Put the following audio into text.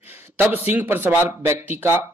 तब सिंह पर सवार व्यक्ति का